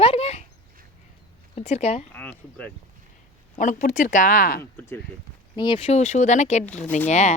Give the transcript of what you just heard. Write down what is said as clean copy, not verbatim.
பாருங்க, பிடிச்சிருக்கா? சூப்பராக இருக்கு. உனக்கு பிடிச்சிருக்கா? பிடிச்சிருக்கு. நீங்கள் ஷூ தானே கேட்டுட்டு இருந்தீங்க.